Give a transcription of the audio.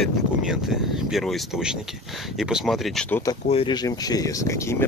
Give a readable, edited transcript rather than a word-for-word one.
Документы, первоисточники и посмотреть, что такое режим ЧС, какие